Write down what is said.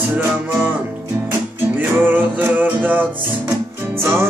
Հրաման, մի որոտ դղրդաց։